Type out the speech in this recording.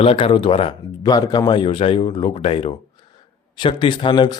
કલાકારો દ્વારા દ્વારકામાં યોજાયો લોક ડાયરો. શક્તિ સ્થાનક.